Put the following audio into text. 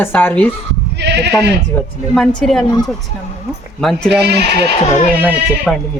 Service ఎక్కడి నుంచి వచ్చింది? మంచిర్యాల నుంచి వచ్చినాం మేము. మంచిర్యాల నుంచి వచ్చినారు. ఏమైనా చెప్పండి మీ.